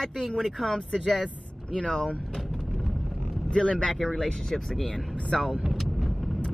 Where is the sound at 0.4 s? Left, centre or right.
Centre.